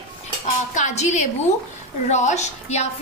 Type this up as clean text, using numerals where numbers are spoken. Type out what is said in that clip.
কাজি লেবু রস या।